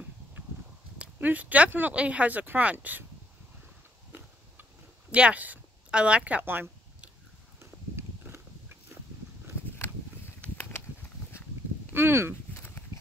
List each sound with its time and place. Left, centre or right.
1.2 s speech: right
5.1 s speech: right
6.4 s speech: right
7.5 s horse: right
11.9 s a sound: right
12.5 s a sound: left